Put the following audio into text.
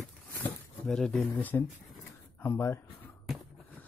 Bere drill machine. Hambai.